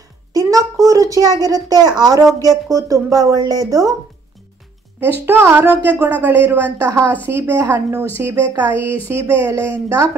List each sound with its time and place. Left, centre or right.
0.3 s a woman's voice: right
5.2 s a woman's voice: right